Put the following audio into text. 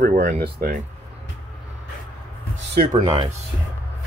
Everywhere in this thing. Super nice.